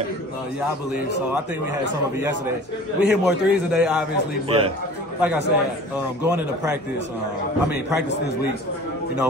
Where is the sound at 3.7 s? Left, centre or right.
Centre.